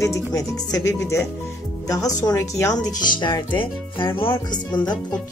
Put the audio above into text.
Dikmedik. Sebebi de daha sonraki yan dikişlerde fermuar kısmında pot.